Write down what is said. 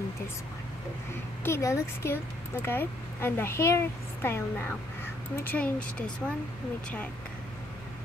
This one. Okay, that looks cute. Okay, and the hairstyle now. Let me change this one. Let me check.